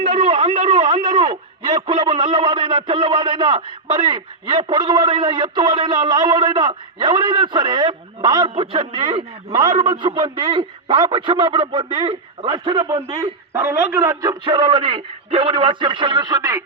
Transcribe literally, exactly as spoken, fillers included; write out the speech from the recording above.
అందరూ అందరూ అందరూ ఏ కులము నల్లవాడైనా తెల్లవాడైనా, మరి ఏ పొడుగువాడైనా ఎత్తువాడైనా లావాడైనా ఎవరైనా సరే మార్పు చెంది, మారు మనసు పొంది, పాప క్షమాపణ పొంది, రక్షణ పొంది పరలోక రాజ్యం చేరాలని దేవుని వాక్యం సెలవిస్తుంది.